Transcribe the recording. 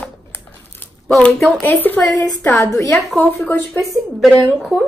Bom, então esse foi o resultado. E a cor ficou tipo esse branco.